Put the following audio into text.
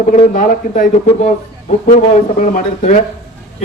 ಸಭೆಗಳು, 4ರಿಂದ 5 ಪೂರ್ವಭಾವಿ ಸಭೆಗಳು ಮಾಡಿರ್ತೇವೆ.